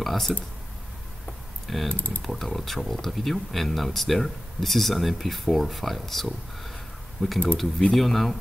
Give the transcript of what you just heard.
Asset and we import our Travolta video, and now it's there. This is an MP4 file, so we can go to video now.